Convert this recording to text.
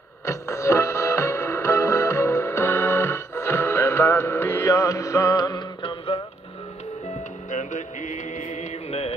And that neon sun comes up in the evening.